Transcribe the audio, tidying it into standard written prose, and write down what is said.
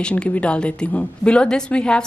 की भी डाल देती हूँ। Below this we have